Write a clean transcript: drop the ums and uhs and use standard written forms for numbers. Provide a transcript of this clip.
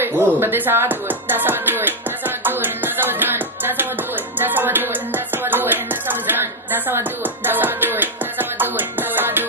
But this how I do it. That's how I do it. That's how I do it. And that's how it's done. That's how I do it. That's how I do it. And that's how I do it. And that's how it's done. That's how I do it. That's how I do it. That's how I do it. That's how I do it.